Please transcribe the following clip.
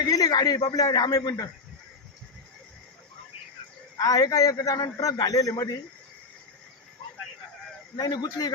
गेली गाडी बबल्या, थांब एक मिनिट. हा, एका एक जणांनी ट्रक घालेली मधी. नाही नाही, गुतली.